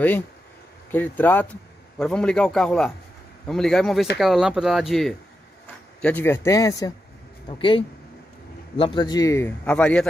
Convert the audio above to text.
Aí, aquele trato. Agora vamos ligar o carro lá. Vamos ligar e vamos ver se aquela lâmpada lá de advertência, tá ok? Lâmpada de avaria tá.